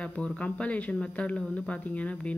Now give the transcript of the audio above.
இப்போ ஒரு கம்பைலேஷன் மெத்தடில் வந்து பார்த்தீங்கன்னா அப்படின்னா.